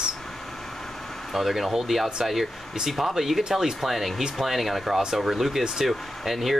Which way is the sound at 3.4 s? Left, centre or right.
Right.